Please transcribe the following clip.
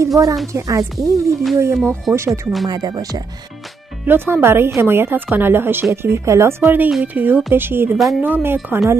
امیدوارم که از این ویدیوی ما خوشتون اومده باشه. لطفا برای حمایت از کانال حاشیه TV Plus وارد یوتیوب بشید و نام کانال.